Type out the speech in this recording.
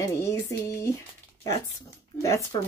And easy. That's for